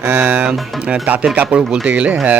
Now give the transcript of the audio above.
তাঁতের কাপড় বলতে গেলে।